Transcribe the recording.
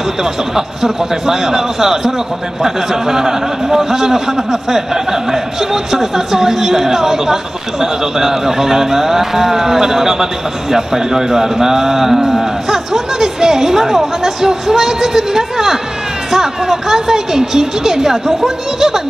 振ってましたもん。あ、それコテンパンやわ。それはコテンパンですよ、それは。鼻のさやないやんね。気持ちよさそうに言うたわ今。そんな状態。なるほどな。まあでも頑張っていきます。やっぱりいろいろあるな。さあ、そんなですね、今のお話を踏まえつつ皆さん、さあこの関西圏、近畿圏ではどこに行けば。